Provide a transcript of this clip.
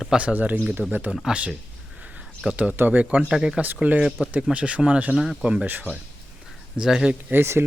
5,000 ringgit বেতন আসে। তবে কন্ট্রাক্টে কাজ করলে প্রত্যেক মাসে সমান আসে না, কম বেশ হয়। যাই হোক, এই ছিল।